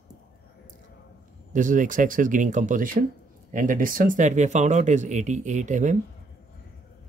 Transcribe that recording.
This is x-axis giving composition, and the distance that we have found out is 88 mm.